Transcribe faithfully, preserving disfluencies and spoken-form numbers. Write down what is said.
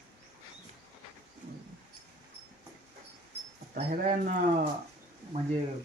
आता ह्या गायांना म्हणजे.